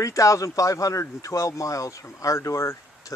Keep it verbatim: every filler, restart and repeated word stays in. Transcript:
three thousand five hundred twelve miles from our door to